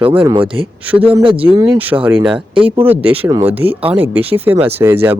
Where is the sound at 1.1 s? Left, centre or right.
Right.